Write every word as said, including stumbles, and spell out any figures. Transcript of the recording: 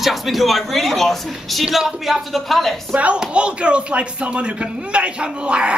Jasmine who I really was, she'd laugh me out of the palace. Well, all girls like someone who can make 'em laugh.